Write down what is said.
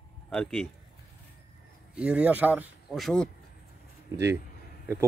আর কি? ইউরিয়া সার, ওষুধ। জি।